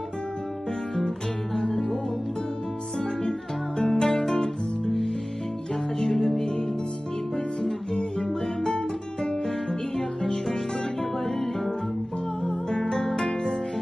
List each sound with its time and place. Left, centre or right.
0.9 s music: centre
3.3 s music: centre
5.9 s music: centre
12.4 s music: left